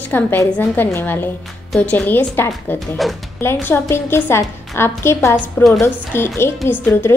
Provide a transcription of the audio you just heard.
Comparison करने वाले हैं। तो चलिए स्टार्ट करते हैं। ऑनलाइन शॉपिंग के साथ आपके पास प्रोडक्ट्स की एक विस्तृत।